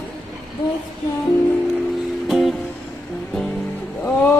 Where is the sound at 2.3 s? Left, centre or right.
Centre.